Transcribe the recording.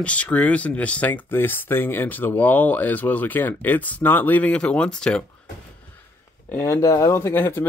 Screws and just sink this thing into the wall as well as we can. It's not leaving if it wants to. And I don't think I have to